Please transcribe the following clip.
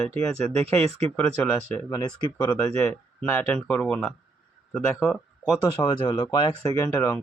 ঠিক আছে, দেখে স্কিপ করে চলে আসে, মানে স্কিপ করে দেয় যে না অ্যাটেন্ড করবো না। তো দেখো কত সহজ হলো, কয়েক সেকেন্ডের অঙ্ক।